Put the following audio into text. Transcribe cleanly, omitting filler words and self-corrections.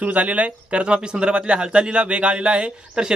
सुरू झालेला आहे. कर्जमाफी संदर्भातल्या हालचालीला वेग आलेला आहे. तर.